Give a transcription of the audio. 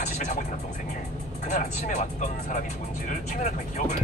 같이 집에 자고 있던 남동생이 그날 아침에 왔던 사람이 누군지를 최면을 통해 기억을.